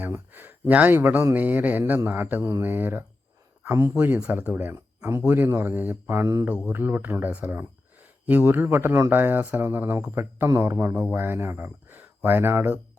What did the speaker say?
ഞാൻ ഇവിടെ നേരെ എന്റെ നാട്ടിൽ നിന്ന് നേരെ അമ്പൂരി സ്ഥലത്തൂടെയാണ്. അമ്പൂരി എന്ന് പറഞ്ഞു കഴിഞ്ഞാൽ പണ്ട് ഉരുൾപൊട്ടലുണ്ടായ സ്ഥലമാണ്. ഈ ഉരുൾപൊട്ടലുണ്ടായ സ്ഥലം എന്ന് പറഞ്ഞാൽ നമുക്ക് പെട്ടെന്ന് ഓർമ്മ വരുന്നത് വയനാടാണ്. വയനാട്.